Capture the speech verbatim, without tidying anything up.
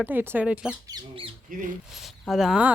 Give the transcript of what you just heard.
ఇటు సైడ్ ఇట్లా. ఇది. అదా?